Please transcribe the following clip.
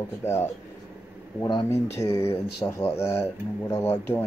About what I'm into and stuff like that, and what I like doing.